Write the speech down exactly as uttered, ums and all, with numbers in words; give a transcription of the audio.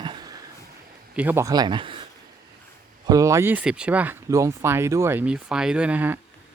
พี่เขาบอกเท่าไหร่นะ คนละร้อยยี่สิบใช่ป่ะ รวมไฟด้วย มีไฟด้วยนะฮะ